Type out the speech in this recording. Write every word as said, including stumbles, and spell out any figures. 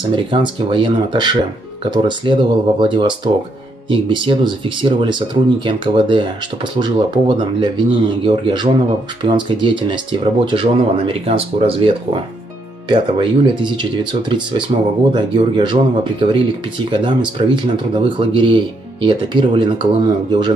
С американским военным атташе, который следовал во Владивосток. Их беседу зафиксировали сотрудники эн ка вэ дэ, что послужило поводом для обвинения Георгия Жженова в шпионской деятельности и в работе Жженова на американскую разведку. пятого июля тысяча девятьсот тридцать восьмого года Георгия Жженова приговорили к пяти годам исправительно-трудовых лагерей и этапировали на Колыму, где уже